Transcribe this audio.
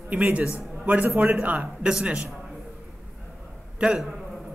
Images. What is the folder destination? Tell.